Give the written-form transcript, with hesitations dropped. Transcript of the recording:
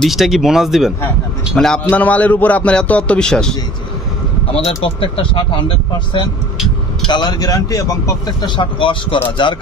20টা কি বোনাস দিবেন? হ্যাঁ। মানে আপনার মালের উপর আপনার এত আত্মবিশ্বাস? জি। আমাদের প্রত্যেকটা shirt 100% colour guarantee এবং প্রত্যেকটা শার্ট ওয়াশ করা, যার।